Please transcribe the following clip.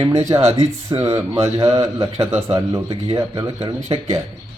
नेमण्याच्या आधीच माझ्या लक्षात असं आलेलं होतं की हे आपल्याला करणं शक्य आहे.